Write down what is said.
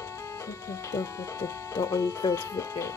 Okay, done with the only third video.